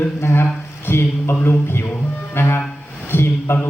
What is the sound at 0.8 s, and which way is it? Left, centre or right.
Speech, left.